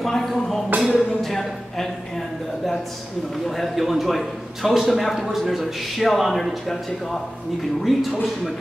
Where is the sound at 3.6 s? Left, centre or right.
Centre.